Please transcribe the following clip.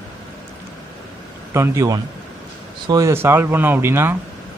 21. So இதை solve பண்ணோம் அப்படின்னா.